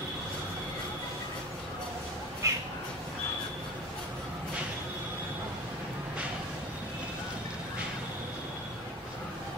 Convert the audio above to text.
(no speech)